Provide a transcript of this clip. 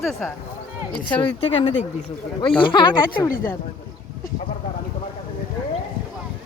ইচ্ছা রইতে কেন দেখবি ওই আর গাইতে উড়ি যাবে।